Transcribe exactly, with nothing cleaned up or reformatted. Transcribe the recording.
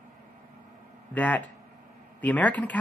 That the American